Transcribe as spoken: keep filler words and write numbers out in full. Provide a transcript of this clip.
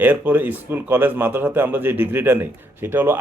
এরপরে school, college, মাদ্রাসাতে আমরা যে ডিগ্রিটা নেই সেটা হলো।